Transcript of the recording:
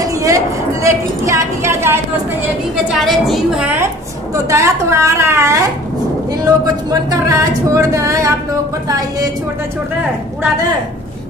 लिए, लेकिन क्या किया जाए दोस्तों, ये भी बेचारे जीव है, तो दया तो आ रहा है। इन लोगों को मन कर रहा है छोड़ दें, आप लोग बताइए, छोड़ दे, छोड़ दे, उड़ा दे।